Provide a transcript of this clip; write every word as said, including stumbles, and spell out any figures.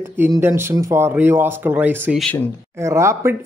Intention for revascularization. A rapid